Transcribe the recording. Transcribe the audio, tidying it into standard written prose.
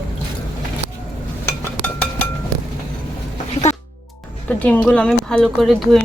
তো ডিমগুলো আমি ভালো করে ধুয়ে।